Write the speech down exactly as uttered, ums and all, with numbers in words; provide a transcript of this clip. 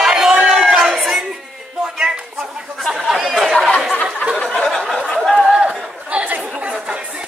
Hang on, no balancing! Not yet. Right, back on the stick, back on the stick. How difficult is it?